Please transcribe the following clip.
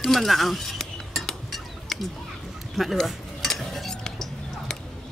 Nó mình nào. Mạnh được.